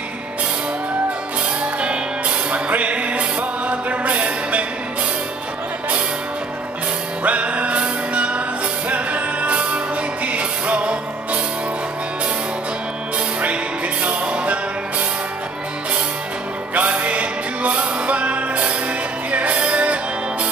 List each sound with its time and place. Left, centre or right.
1.8 s music: right
7.2 s music: right
14.0 s music: right
16.7 s music: right